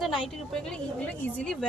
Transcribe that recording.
নাইটির উপরে গেলে এগুলো ইজিলি।